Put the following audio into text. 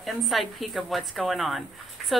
Inside peek of what's going on. So.